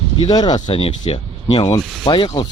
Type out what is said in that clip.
Пидорасы они все. Не, он поехал.